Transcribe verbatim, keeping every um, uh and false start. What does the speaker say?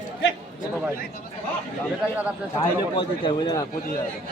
চাইলে পঁয়ত্রিশ, চাই বুঝলে না, পঁচিশ হাজার।